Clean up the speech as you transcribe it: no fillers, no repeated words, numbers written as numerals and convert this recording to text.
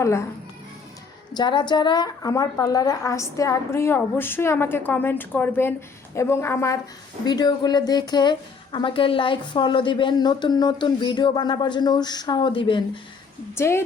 যারা যারা আমার পার্লারে আসতে আগ্রহী অবশ্যই আমাকে কমেন্ট করবেন এবং আমার ভিডিওগুলো দেখে আমাকে লাইক ফলো দিবেন, নতুন নতুন ভিডিও বানাবার জন্য উৎসাহ দিবেন। যে।